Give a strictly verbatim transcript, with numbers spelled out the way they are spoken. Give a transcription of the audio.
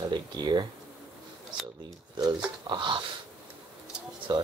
Another gear. So leave those off until I